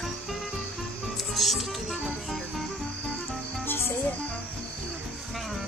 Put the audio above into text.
Sticking it in the window. Did you see it?